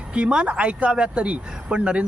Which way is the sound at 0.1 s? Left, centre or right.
Right.